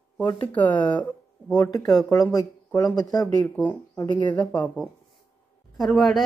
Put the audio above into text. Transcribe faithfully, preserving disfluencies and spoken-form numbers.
போட்டு க போட்டு க குழம்பு குழம்பு வச்சா எப்படி இருக்கும் அப்படிங்கிறத பார்ப்போம். கருவாடை.